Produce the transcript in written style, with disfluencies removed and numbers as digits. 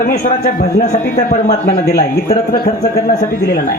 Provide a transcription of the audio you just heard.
परमेश्वराच्या भजनासाठी त्या परमात्म्यानं दिला, इतरत्र खर्च करण्यासाठी दिलेला नाही.